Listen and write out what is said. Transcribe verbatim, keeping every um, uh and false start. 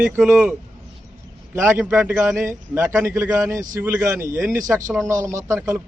మెకానికులు, ప్లాకింగ్ pant కానీ, mechanical కానీ, civil కానీ, ఎన్ని సెక్షన్లు ఉన్న వాళ్ళు మొత్తాన్ని కలుపు.